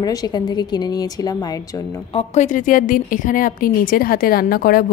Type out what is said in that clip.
আমরাও সেখান থেকে কিনে নিয়েছিলাম মায়ের জন্য। অক্ষয় তৃতীয়ার দিন এখানে আপনি নিজের হাতে রান্না করা।